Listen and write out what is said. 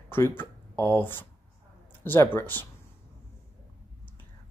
Group of zebras.